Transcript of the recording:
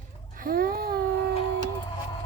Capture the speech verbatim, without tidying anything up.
Hi!